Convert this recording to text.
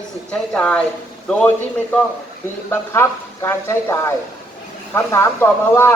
สิทธิ์ใช้จ่าย โดยที่ไม่ต้องบีบบังคับการใช้จ่าย คำถามต่อมาว่า